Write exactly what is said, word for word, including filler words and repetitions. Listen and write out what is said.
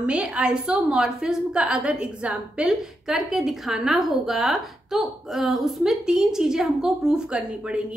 हमें आइसोमॉर्फिज्म का अगर एग्जाम्पल करके दिखाना होगा तो उसमें तीन चीजें हमको प्रूफ करनी पड़ेंगी।